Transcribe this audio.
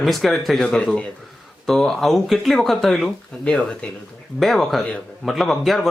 Miscarriage થઈ જતું હતું. તો આવું કેટલી વખત થયેલું? બે વખત થયેલું હતું. બે વખત, મતલબ 11.